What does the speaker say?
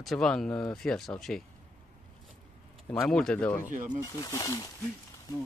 Ceva în fier sau ce? E mai multe de Trece, al meu trece cu... Nu.